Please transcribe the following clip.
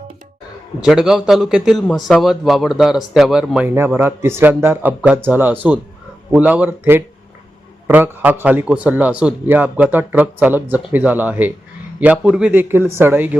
जळगाव तालुक्यातील म्हसावद वावडदा रस्त्यावर महिन्याभरात तिसऱ्यांदा अपघात झाला असून पुलावर थेट ट्रक हा खाली कोसळला असून या अपघातात ट्रक चालक जखमी झाला आहे. यापूर्वी देखील सडाई घेऊन.